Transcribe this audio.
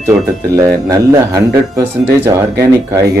தோட்டத்தில் நல்ல 100% ஆர்கானிக் காய்கறி.